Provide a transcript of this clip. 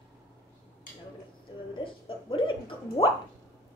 Now we're gonna throw this. What did it go? What?